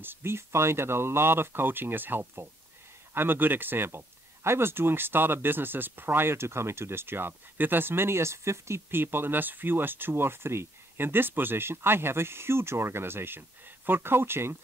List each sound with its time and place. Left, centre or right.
0.0 s speech: right